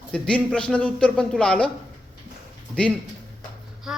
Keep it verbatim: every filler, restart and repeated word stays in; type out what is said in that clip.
ते दिन प्रश्नाचं उत्तर पण तुला आलं दिन. हा.